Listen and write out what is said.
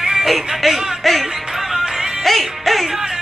Hey, hey, hey. Hey, hey.